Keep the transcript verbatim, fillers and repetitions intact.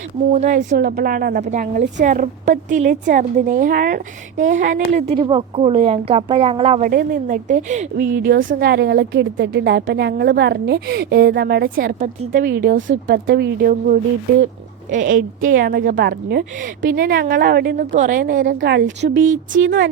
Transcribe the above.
മൂന്ന് വയസ്സുള്ളപ്പോഴാണ് വന്നത്. അപ്പോൾ ഞങ്ങൾ ചെറുപ്പത്തിൽ ചെറുത് നേഹാ നേഹാനിൽ ഇത്തിരി പൊക്കമുള്ളൂ ഞങ്ങൾക്ക്. അപ്പോൾ ഞങ്ങൾ അവിടെ നിന്നിട്ട് വീഡിയോസും കാര്യങ്ങളൊക്കെ എടുത്തിട്ടുണ്ടായി. അപ്പോൾ ഞങ്ങൾ പറഞ്ഞ് നമ്മുടെ ചെറുപ്പത്തിലത്തെ വീഡിയോസും ഇപ്പോഴത്തെ വീഡിയോയും കൂടിയിട്ട് എഡിറ്റ് ചെയ്യാന്നൊക്കെ പറഞ്ഞു. പിന്നെ ഞങ്ങൾ അവിടെ നിന്ന് കുറേ നേരം കളിച്ചു. ബീച്ചിൽ നിന്ന്.